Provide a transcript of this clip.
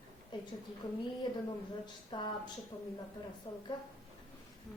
Ej, czy tylko mi jedyną rzecz ta przypomina parasolkę?